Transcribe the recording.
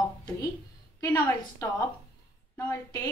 3. Okay, now I'll stop. Now I'll take